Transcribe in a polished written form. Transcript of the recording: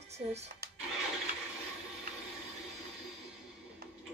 Witzig.